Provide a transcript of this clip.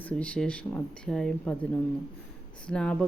സുവിശേഷം അധ്യായം 11. സ്നാപക.